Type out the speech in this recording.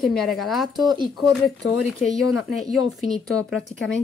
Che mi ha regalato, i correttori che io ho finito praticamente.